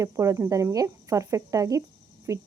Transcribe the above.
Shape ಕೊಡೋದ್ರಿಂದ ನಿಮಗೆ ಪರ್ಫೆಕ್ಟಾಗಿ ಫಿಟ್.